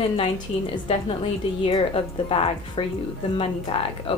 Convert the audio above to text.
2019 is definitely the year of the bag for you, the money bag.